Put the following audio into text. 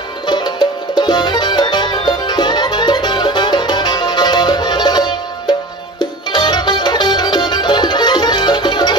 (no speech)